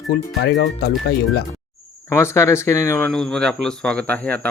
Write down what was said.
School, Paregaon, तालुका येवला. नमस्कार, SK Yeola न्यूजमध्ये आपलं स्वागत आहे. आता.